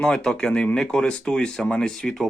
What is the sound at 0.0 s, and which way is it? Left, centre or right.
Speech, centre.